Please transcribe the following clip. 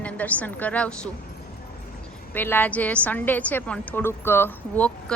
દર્શન કરાવશું. પેલા આજે સન્ડે છે, પણ થોડુંક વોક.